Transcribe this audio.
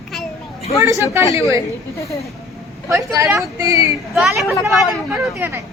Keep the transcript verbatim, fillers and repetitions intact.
बडीशेप खाल्ली होय? काय बोलती? तू आल्यापासून माझ्या होती का नाही?